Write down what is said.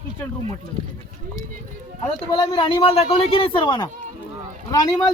Kitchen room म्हटलं जातं. आता तुम्हाला मी राणीमहाल दाखवले की नाही सर्वांना? राणीमहाल.